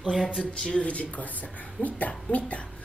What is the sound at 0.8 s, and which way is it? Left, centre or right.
A woman's voice, left.